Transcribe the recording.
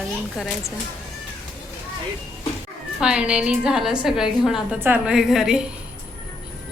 अजून करायचं. फायनली झालं सगळं घेऊन, आता चालू आहे घरी.